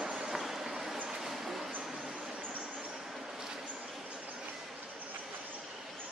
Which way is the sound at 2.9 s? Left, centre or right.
Centre.